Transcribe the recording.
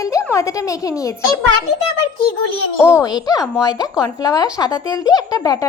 দিয়ে ময়দাটা মেখে নিয়েছি। এই বাটিতে আবার কি গুলিয়ে নিলি? ও, এটা ময়দা, কর্নফ্লাওয়ার আর সাদা তেল দিয়ে একটা ব্যাটার।